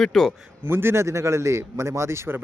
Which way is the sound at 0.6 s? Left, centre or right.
Right.